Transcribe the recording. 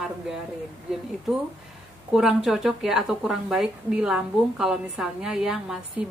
Margarin. Dan itu kurang cocok ya, atau kurang baik di lambung kalau misalnya yang masih